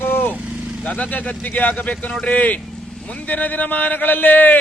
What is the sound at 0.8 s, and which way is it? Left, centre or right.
A man's voice, left.